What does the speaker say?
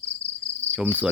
ชมสวน